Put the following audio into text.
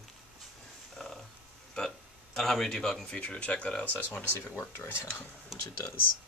But I don't have any debugging feature to check that out, so I just wanted to see if it worked right now, which it does.